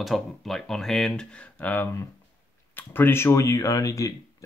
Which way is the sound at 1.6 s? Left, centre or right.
Left.